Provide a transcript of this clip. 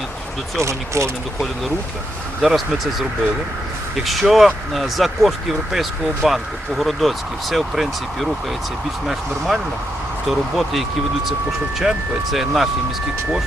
До цього ніколи не доходили руки. Зараз ми це зробили. Якщо за кошти Європейського банку по Городоцькій все в принципі рухається більш-менш нормально, то роботи, які ведуться по Шевченку, це наші міські кошти.